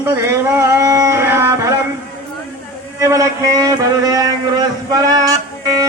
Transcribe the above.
దేవా ఫలం లక్ష్మీ బలిదేంగ్రస్పర.